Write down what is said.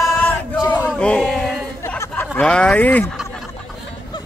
Oh. Vai.